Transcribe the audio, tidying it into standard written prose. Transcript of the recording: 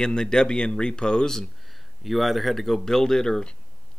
In the Debian repos, and you either had to go build it or